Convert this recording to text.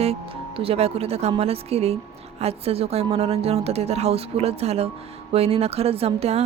तुझ्या बायकोने तर कमालच केली. आजचं जो काही मनोरंजन होतं ते तर हाऊसफुलच झालं. वहिनींना खरंच जमते.